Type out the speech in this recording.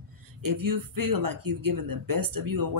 If you feel like you've given the best of you away,